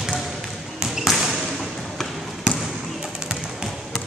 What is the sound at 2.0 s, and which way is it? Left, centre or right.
Trickle, centre.